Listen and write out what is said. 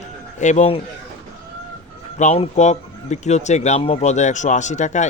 এবং brown cock বিক্রি হচ্ছে গ্রাম্য পর্যায়ে 180 টাকা।